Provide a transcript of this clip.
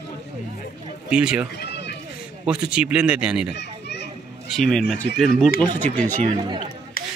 पिल्छ्यो कस्तो चिप्ले नि त त्यहाँनिर सिमेन्टमा चिप्ले नि, बुट कस्तो चिप्लिन्छ सिमेन्टमा।